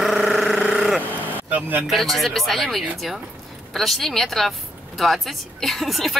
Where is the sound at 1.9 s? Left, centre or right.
Centre.